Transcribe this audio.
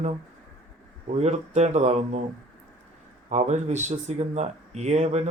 ഉയർത്തേണ്ടതാകുന്നു. അവനിൽ വിശ്വസിക്കുന്ന ഏവനും.